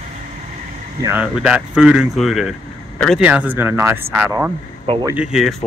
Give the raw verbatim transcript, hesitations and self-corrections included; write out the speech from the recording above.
You know, with that food included. Everything else has been a nice add-on, but what you're here for.